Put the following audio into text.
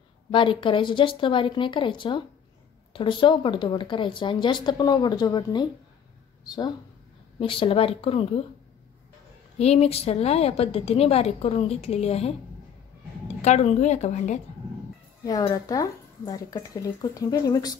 बारीक करायचं, जास्त बारीक नाही करायचं, थोडंसं ओबडधोबड करायचं आणि जास्त पण ओबडधोबड नाही. असं मिक्सरला बारीक करून घेऊ. ही मिक्सरला या पद्धतीने बारीक करून घेतलेली आहे, ती काढून घेऊ एका भांड्यात. यावर आता बारीक कट केली कोथिंबीर मिक्स.